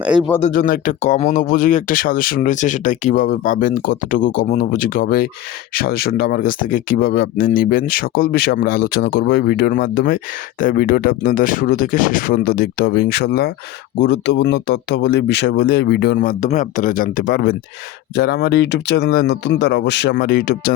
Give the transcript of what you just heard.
এই পদের জন্য একটা কমন উপযোগী একটা সাজেশন রয়েছে, সেটা কিভাবে পাবেন, কতটুকু কমন উপযোগী হবে, সাজেশনটা আমার কাছ থেকে কিভাবে আপনি নেবেন, সকল বিষয়ে আমরা আলোচনা করব এই ভিডিওর মাধ্যমে। তাই ভিডিওটা আপনাদের শুরু থেকে শেষ পর্যন্ত দেখতে হবে ইনশাল্লাহ। গুরুত্বপূর্ণ তথ্যাবলী, বিষয়বলী এই ভিডিওর মাধ্যমে আপনারা জানতে পারবেন। যারা আমার ইউটিউব চ্যানেলে নতুন, তারা অবশ্যই আমার ইউটিউব চ্যানেল।